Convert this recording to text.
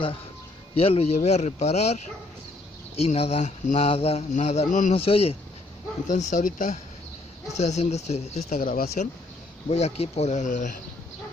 Ya lo llevé a reparar y nada, nada, nada, no se oye. Entonces ahorita estoy haciendo esta grabación. Voy aquí por el...